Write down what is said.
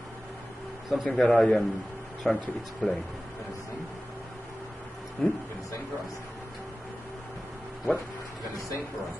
Something that I am trying to explain. Gonna sing? Hmm? You're gonna sing for us? What? You're gonna sing for us.